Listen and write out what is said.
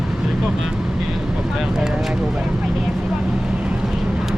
เดี๋ยวกบนะกบได้ ได้โทรไป ไฟแดงที่ว่า